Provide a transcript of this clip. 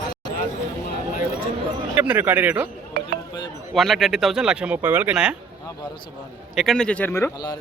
చెప్తున్నారు కాడి రేటు? 1,30,000, 1,30,000కి ఉన్నాయా? ఎక్కడి నుంచి వచ్చారు మీరు?